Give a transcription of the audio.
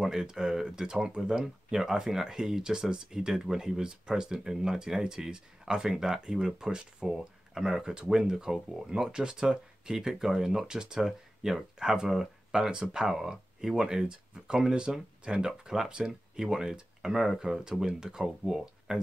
Wanted a detente with them. You know, I think that he, just as he did when he was president in the 1980s, I think that he would have pushed for America to win the Cold War, not just to keep it going, not just to, you know, have a balance of power. He wanted communism to end up collapsing. He wanted America to win the Cold War. And